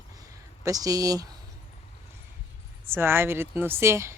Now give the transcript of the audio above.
પછી જો આવી રીતનું છે.